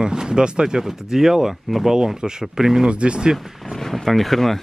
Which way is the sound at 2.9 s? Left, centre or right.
Right.